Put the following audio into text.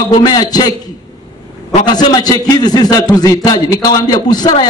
Wakagomea cheki, wakasema cheki hizi sisi hatuzihitaji. Nikawaambia busara ya